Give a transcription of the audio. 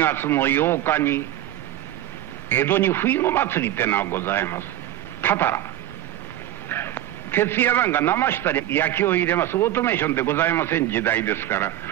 月の8日に江戸に冬の祭りってのはございます。たたら徹夜なんか生したり焼きを入れます。オートメーションでございません時代ですから。